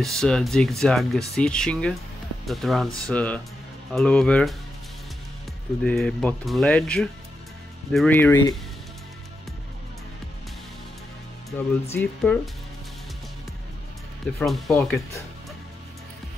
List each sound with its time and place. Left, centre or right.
0.0 s speech: centre
5.9 s speech: centre
11.5 s speech: centre
14.4 s speech: centre